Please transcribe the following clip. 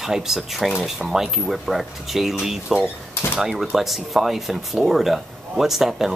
Types of trainers, from Mikey Whipwreck to Jay Lethal. Now you're with Lexie Fyfe in Florida. What's that been